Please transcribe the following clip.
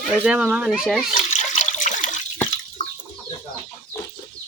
ওই যে আমার মাখানি শেষ।